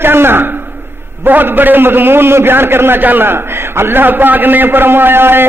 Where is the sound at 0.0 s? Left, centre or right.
Right.